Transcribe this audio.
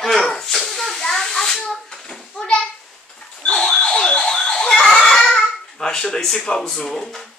Jo. To dám a to bude. Váša, dej si pauzu.